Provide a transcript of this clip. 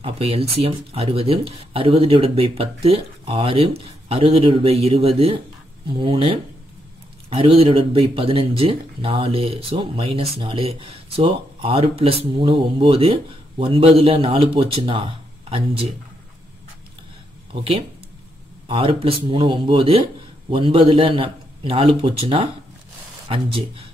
அப்போ LCM 60, 60 divided by 10 6, 60 divide by 20 3, 60 divide by 15 4. So minus 4. So 6 plus 3 9, 9ல் 4 போச்சுன்னா 5. Okay, 6 plus 3 9, 9ல் 4 போச்சுன்னா 5.